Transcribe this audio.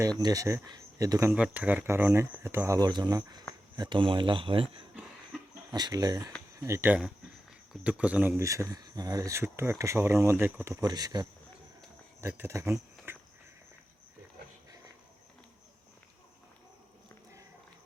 দেশে এই দোকানপাট থাকার কারণে এত আবর্জনা, এত ময়লা হয়। আসলে এটা খুব দুঃখজনক বিষয়। আর এই ছোট্ট একটা শহরের মধ্যে কত পরিষ্কার, দেখতে থাকুন।